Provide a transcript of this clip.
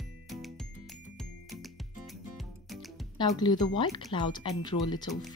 Now glue the white clouds and draw little